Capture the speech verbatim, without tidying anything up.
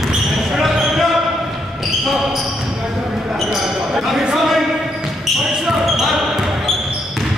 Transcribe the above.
Coming, coming.